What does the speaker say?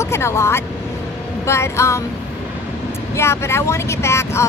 Cooking a lot, but yeah, but I want to get back.